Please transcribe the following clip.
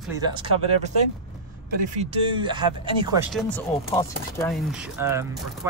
Hopefully that's covered everything. But if you do have any questions or part exchange requests,